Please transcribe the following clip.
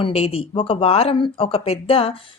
ఉండేది. ఒక వారం ఒక పెద్ద